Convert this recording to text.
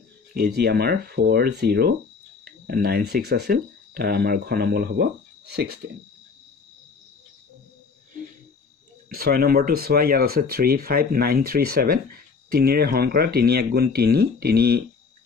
এই যি আমাৰ 4096 আছিল, তাৰ আমাৰ ঘনমূল হ'ব 16। 6 নম্বৰটো চোৱা, ইয়াত আছে 35937, তিনিৰে হৰণ কৰা, 3 1 গুণ 3, 3।